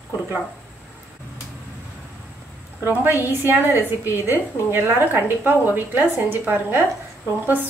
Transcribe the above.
கொடுக்கலாம். ரொம்ப ஈஸியான ரெசிபி இது. நீங்கள் எல்லாரும் கண்டிப்பாக உங்கள் வீட்டில் செஞ்சு பாருங்கள். ரொம்ப